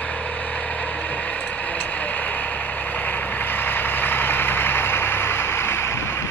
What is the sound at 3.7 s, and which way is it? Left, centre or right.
Vehicle, left.